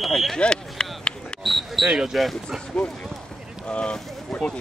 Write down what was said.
All right, Jay. There you go, Jay. What's the score? 14.